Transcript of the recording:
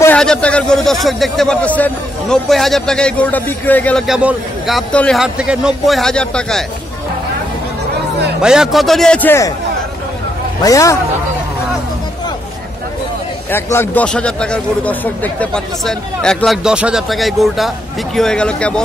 90,000 টাকার গরু দর্শক দেখতে পাচ্ছেন, 90,000 টাকায় এই গরুটা বিক্রি হয়ে গেল কেবল গাবতলী হাট থেকে 90,000 টাকায়। ভাইয়া কত নিয়েছে ভাইয়া? 1,10,000 টাকার গরু দর্শক দেখতে পাচ্ছেন, 1,10,000 টাকায় গরুটা বিক্রি হয়ে গেল কেবল।